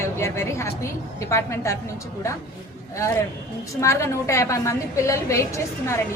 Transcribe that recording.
We are very happy. Department తరఫు నుంచి కూడా సుమారుగా 150 మంది పిల్లలు వెయిట్ చేస్తున్నారండి.